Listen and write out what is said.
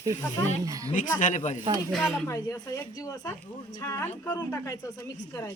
असं मिक्स झाले पाहिजे. मिक्स झालं पाहिजे. असं एक जीव असा छान करून टाकायचं, असं मिक्स करायचं.